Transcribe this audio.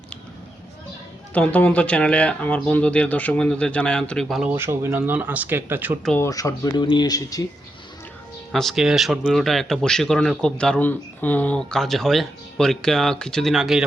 তন্ত্রমন্ত্র চ্যানেলে আমার বন্ধুদের, দর্শক বন্ধুদের জানাই আন্তরিক ভালোবাসা, অভিনন্দন। আজকে একটা ছোট্ট শর্ট ভিডিও নিয়ে এসেছি। আজকে শর্ট ভিডিওটা একটা বশীকরণের খুব দারুণ কাজ হয়। পরীক্ষা কিছুদিন আগে।